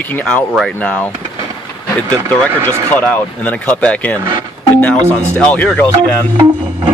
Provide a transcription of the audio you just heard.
Out right now. The record just cut out and then it cut back in. And now it's on. Oh, here it goes again.